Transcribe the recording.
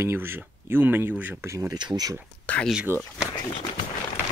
闷又热，又闷又热，不行，我得出去了，太热了，太热了。